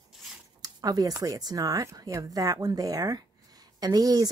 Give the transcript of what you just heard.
Obviously it's not. We have that one there. And these